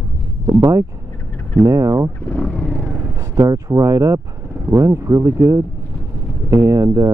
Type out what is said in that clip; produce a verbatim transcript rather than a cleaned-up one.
Bike now starts right up, runs really good, and uh,